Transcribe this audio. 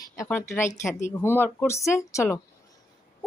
এখন একটা রাইখা দিই, হোমওয়ার্ক করছে, চলো।